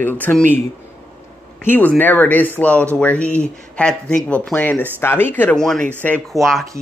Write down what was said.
To me, he was never this slow to where he had to think of a plan to stop. He could have wanted to save Kawaki.